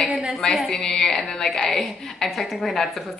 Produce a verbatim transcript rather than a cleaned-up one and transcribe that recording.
Like my yeah. senior year, and then like I, I'm technically not supposed